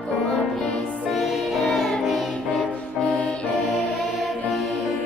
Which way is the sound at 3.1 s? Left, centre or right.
Left.